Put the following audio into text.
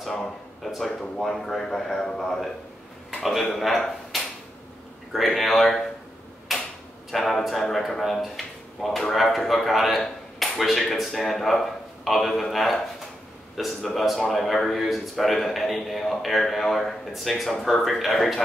Own. That's like the one gripe I have about it. Other than that, great nailer, 10 out of 10 recommend. Want the rafter hook on it, wish it could stand up. Other than that, this is the best one I've ever used. It's better than any air nailer. It sinks them perfect every time.